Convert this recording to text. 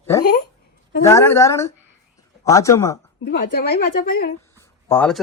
ഇതാരാണ്? ഇതാരാണ്? പാച്ചമ്മ. ഇത് പാച്ചമ്മായി, പാച്ചപ്പായാണ്. പാലച്ച.